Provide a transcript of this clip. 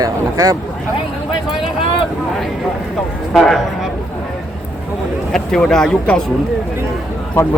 นะครับ แอดเทวดายุค 90 คอน